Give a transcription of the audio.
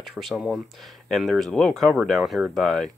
For someone. And there's a little cover down here that I